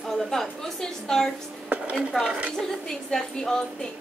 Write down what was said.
All about. Posters, tarps, and props. These are the things that we all think.